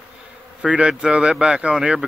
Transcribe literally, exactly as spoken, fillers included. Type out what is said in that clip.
Figured I'd throw that back on here.